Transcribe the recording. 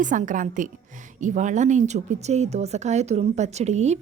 సంక్రాంతి. ఇవాళ నేను చూపించే ఈ దోసకాయ తురుము పచ్చడి.